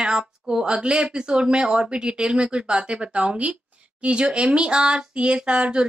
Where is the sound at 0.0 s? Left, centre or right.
Centre.